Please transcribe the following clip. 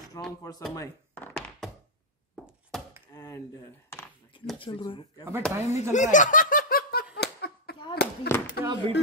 Strong for Samay. And अबे time नहीं चल रहा है। क्या?